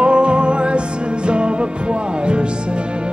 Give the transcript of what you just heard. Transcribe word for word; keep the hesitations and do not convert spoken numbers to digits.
Voices of a choir sang.